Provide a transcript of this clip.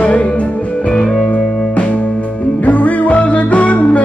He knew he was a good man.